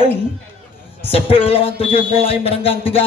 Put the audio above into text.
10 lawan 7 mulai merenggang 3.